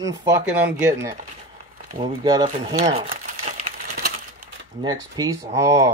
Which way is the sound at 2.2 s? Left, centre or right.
Centre.